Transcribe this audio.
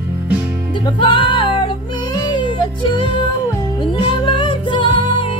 The part of me that you will never die.